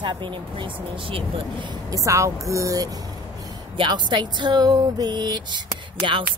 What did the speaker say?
I've been in prison and shit, but it's all good. Y'all stay tuned, bitch. Y'all.